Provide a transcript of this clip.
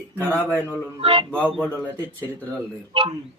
ఖరాబ్ అయిన వాళ్ళు ఉన్నారు, బాగుపడ్డ వాళ్ళు అయితే చరిత్రలో లేరు.